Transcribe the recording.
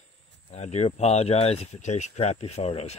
I do apologize if it takes crappy photos.